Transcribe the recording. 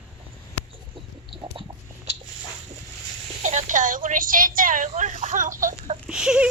이렇게 얼굴을 실제 얼굴을 공개.